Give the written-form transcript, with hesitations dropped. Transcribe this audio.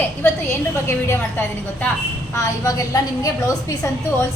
ಇವತ್ತು ಏನರ ಬಗ್ಗೆ ವಿಡಿಯೋ ಮಾಡ್ತಾ ಇದ್ದೀನಿ ಗೊತ್ತಾ? ಇವಾಗೆಲ್ಲ ನಿಮಗೆ ಬ್ಲೌಸ್ ಪೀಸ್ ಅಂತೂ.